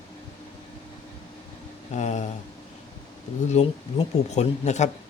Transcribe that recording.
หรือหลวงปู่ผลนะครับ